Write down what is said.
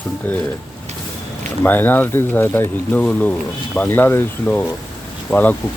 అంటే మైనారిటీస్ అయిన హిందువులు బంగ్లాదేశ్లో వాళ్ళకు.